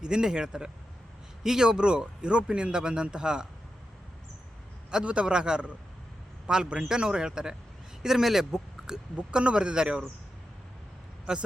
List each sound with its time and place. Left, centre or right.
0.0 s a man's voice: centre
4.9 s a man's voice: centre
9.1 s a man's voice: right